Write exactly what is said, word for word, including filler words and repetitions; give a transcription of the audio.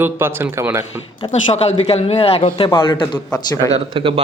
দুধ পাচ্ছেন কেমন এখন? আপনার সকাল বিকাল মিলে এগারো থেকে বারো লিটার দুধ পাচ্ছি ভাই। এগারো থেকে।